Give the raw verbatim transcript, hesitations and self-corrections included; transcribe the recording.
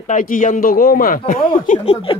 Está chillando goma. Chillando goma, chillando.